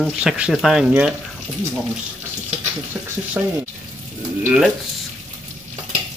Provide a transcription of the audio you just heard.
Sexy thing, yeah. Oh, I'm sexy, sexy, sexy thing. Let's.